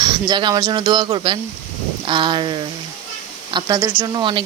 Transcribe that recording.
যাক, আমার জন্য দোয়া করবেন, আর আপনাদের জন্য অনেক।